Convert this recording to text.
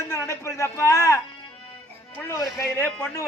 நடப்புறதப்பா. புள்ள ஒரு கையிலே பொண்ணு.